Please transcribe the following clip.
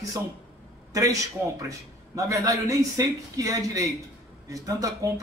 São três compras. Na verdade, eu nem sei o que que é direito. De tanta compra.